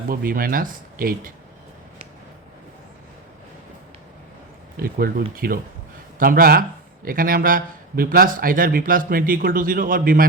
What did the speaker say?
B minus 8 equal to 0। তো আমরা এখানে আমরা b plus, either b plus 20 equal to 0 or b minus।